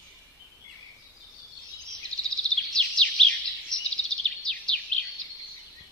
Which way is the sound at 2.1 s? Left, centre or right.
Right.